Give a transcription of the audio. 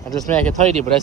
And just make it tidy, but that's